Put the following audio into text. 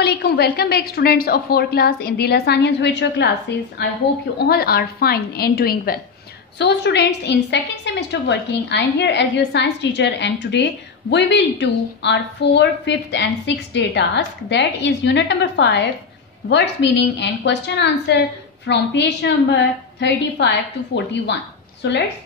Alaikum, welcome back students of 4th class in the Lasanians virtual classes. I hope you all are fine and doing well. So students, in second semester working, I am here as your science teacher, and today we will do our 4th, 5th and 6th day task, that is unit number 5, words meaning and question answer from page number 35 to 41. So let's